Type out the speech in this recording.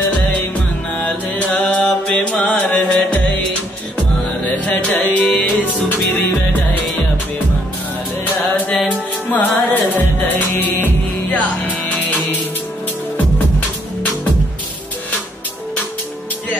මනාලයා අපේ මාර හැඩයි, මාර හැඩයි, සුපිරි වැඩයි අපේ මනාලයා දැන් මාර හැඩයි. Yeah.